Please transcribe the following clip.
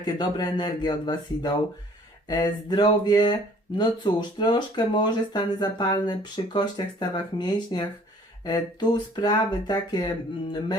Takie dobre energie od Was idą. Zdrowie, no cóż, troszkę może stany zapalne przy kościach, stawach, mięśniach. Tu sprawy takie.